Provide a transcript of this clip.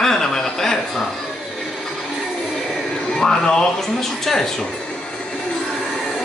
Ma è la terza! Ma no, cosa mi è successo?